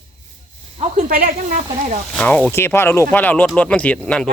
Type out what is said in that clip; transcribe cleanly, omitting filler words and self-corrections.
เอาขึ้นไปแล้วจังนับก็ได้ดอก เอาโอเคพ่อแล้วลูกพ่อแล้วรถมันสินั่นลูก